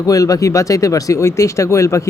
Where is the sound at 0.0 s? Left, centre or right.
Left.